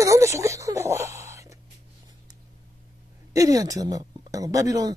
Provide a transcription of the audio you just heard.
なんで処刑なんだよ、おい。エリアンっていうのは、バビロン。